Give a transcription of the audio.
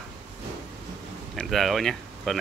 Hẹn giờ các bác nhé. Con.